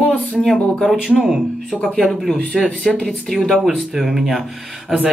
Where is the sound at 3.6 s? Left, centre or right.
Centre.